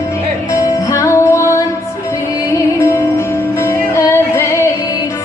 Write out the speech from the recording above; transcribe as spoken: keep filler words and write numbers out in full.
I want to be a lady.